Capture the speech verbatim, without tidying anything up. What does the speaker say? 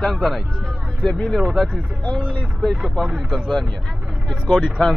Tanzanite. It's a mineral that is only special found in Tanzania. It's called Tanzanite.